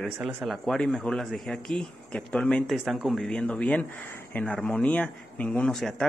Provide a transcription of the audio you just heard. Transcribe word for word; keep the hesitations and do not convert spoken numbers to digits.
Regresarlas al acuario y mejor las dejé aquí, que actualmente están conviviendo bien, en armonía, ninguno se ataca.